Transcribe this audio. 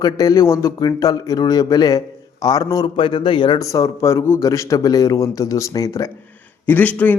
ಮಾರುಕಟ್ಟೆಯಲ್ಲಿ ಒಂದು ಕ್ವಿಂಟಾಲ್ ಈರುಳ್ಳಿಯ ಬೆಲೆ 600 ರೂಪಾಯಿದಿಂದ 2000 ರೂಪಾಯಿವರೆಗೂ ಗರಿಷ್ಠ ಬೆಲೆ ಇರುವಂಥದ್ದು ಸ್ನೇಹಿತರೆ. ಇದಿಷ್ಟು.